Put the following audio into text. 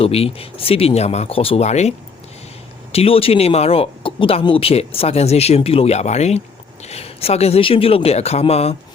ဆိုပြီးဆေးပညာမှာခေါ်ဆိုပါတယ်။ဒီလိုအခြေအနေမှာတော့ကုသမှုအဖြစ် circumcision ပြုလုပ်ရပါတယ်။ Circumcision ပြုလုပ်တဲ့အခါမှာ